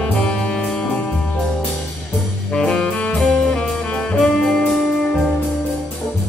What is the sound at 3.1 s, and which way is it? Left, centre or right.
Music, centre.